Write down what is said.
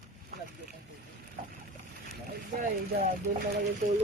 Ay, guys, gago na lang yung tulog.